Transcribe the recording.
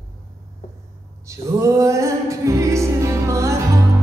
Joy and peace in my heart.